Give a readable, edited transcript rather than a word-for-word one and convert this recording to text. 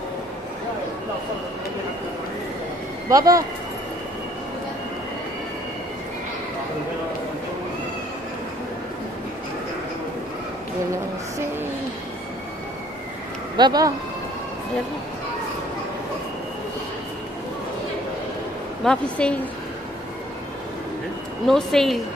بابا. Walang sale. Baba. Yalla. ما في sale. No sale.